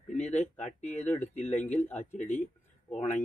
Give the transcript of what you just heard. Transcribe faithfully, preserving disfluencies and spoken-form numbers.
പിന്നെ ഇത് കട്ട് ചെയ്തെടുത്തില്ലെങ്കിൽ ആ ചെടി ഉണങ്ങി.